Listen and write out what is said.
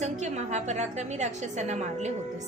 असंख्य महापराक्रमी राक्षसांना मारले होतेस.